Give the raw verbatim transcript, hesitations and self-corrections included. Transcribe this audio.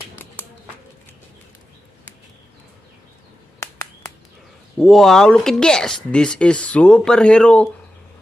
Wow, look at guys, this is superhero.